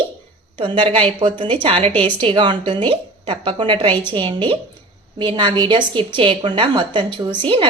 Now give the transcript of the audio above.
తొందరగా అయిపోతుంది, చాలా టేస్టీగా ఉంటుంది. తప్పకుండా ట్రై చేయండి. మీరు నా వీడియో స్కిప్ చేయకుండా మొత్తం చూసి నా